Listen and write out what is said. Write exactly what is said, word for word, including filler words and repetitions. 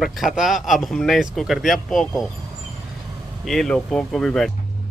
रखा था, अब हमने इसको कर दिया पोको। ये लो पोको भी बैठ।